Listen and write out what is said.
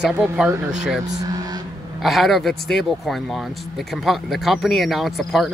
Several partnerships ahead of its stablecoin launch. The company announced a partnership.